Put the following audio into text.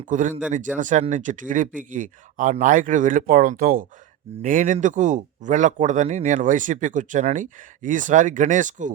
కుదిరిందని జనసేన నుంచి టీడీపీకి ఆ నాయకుడు వెళ్ళిపోవడంతో నేనెందుకు వెళ్ళకూడదని నేను వైసీపీకి వచ్చానని, ఈసారి గణేష్కు.